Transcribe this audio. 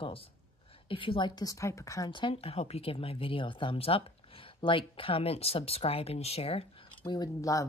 If you like this type of content, I hope you give my video a thumbs up. Like, comment, subscribe, and share. We would love